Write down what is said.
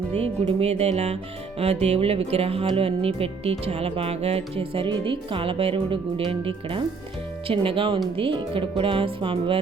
గుడి మీద ఇలా దేవుళ్ళ విగ్రహాలు అన్నీ పెట్టి చాలా బాగా చేశారు. ఇది కాలభైరవుడు గుడి అండి. ఇక్కడ చిన్నగా ఉంది. ఇక్కడ కూడా స్వామివారి.